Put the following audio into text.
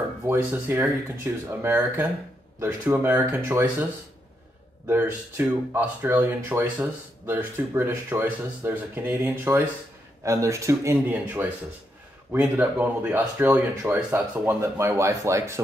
Voices here, you can choose American. There's two American choices. There's two Australian choices. There's two British choices. There's a Canadian choice, and there's two Indian choices. We ended up going with the Australian choice. That's the one that my wife likes. So